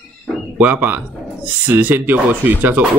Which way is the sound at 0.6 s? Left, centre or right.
Right.